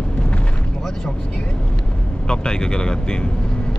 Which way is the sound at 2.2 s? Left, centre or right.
Centre.